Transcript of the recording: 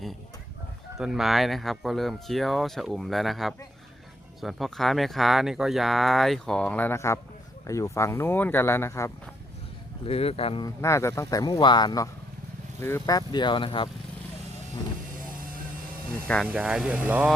ต้นไม้นะครับก็เริ่มเคี้ยวชอุ่มแล้วนะครับ ส่วนพ่อค้าแม่ค้านี่ก็ย้ายของแล้วนะครับ ไปอยู่ฝั่งนู้นกันแล้วนะครับ รื้อกันน่าจะตั้งแต่เมื่อวานเนาะ รื้อแป๊บเดียวนะครับ มีการย้ายเรียบร้